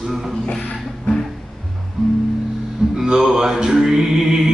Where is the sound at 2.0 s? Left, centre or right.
Centre.